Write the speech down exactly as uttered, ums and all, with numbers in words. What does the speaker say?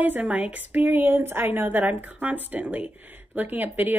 And my experience. I know that I'm constantly looking up videos.